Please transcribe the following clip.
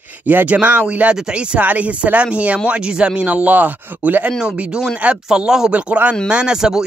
يا جماعة، ولادة عيسى عليه السلام هي معجزة من الله، ولأنه بدون أب فالله بالقرآن ما نسبه.